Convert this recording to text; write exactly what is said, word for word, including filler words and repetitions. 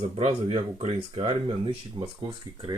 Зобразив, як українська армія нищить московський Кремль.